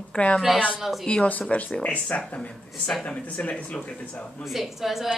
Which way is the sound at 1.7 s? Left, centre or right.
Left.